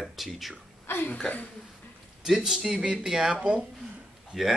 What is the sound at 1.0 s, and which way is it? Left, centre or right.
Speech, left.